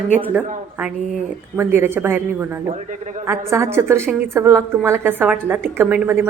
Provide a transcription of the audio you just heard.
घेतलं आणि मंदिराच्या बाहेर निघून आलो. आजचा हा चतुर्शृंगीचा ब्लॉग तुम्हाला कसा वाटला ते कमेंटमध्ये.